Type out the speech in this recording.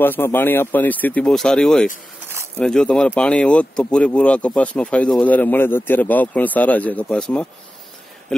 કપાસમાં પાણી આપવાની સ્થિતિ બહુ સારી હોય અને જો તમારે પાણી હોત તો પૂરેપૂરો આ કપાસનો ફાયદો વધારે મળે. તો અત્યારે ભાવ પણ સારા છે કપાસમાં.